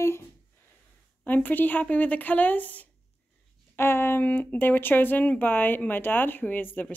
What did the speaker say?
I'm pretty happy with the colours. They were chosen by my dad, who is the